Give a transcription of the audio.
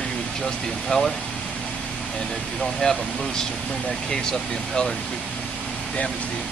You adjust the impeller, and if you don't have them loose, you clean that case up the impeller, you could damage the